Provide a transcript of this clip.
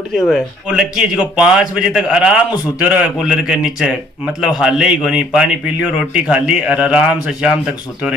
वो लकी है जिको 5 बजे तक आराम सूतो रहे कूलर के नीचे, मतलब हाले ही कोनी, पानी पी लियो, रोटी खा ली और आराम से शाम तक सूतो रहे।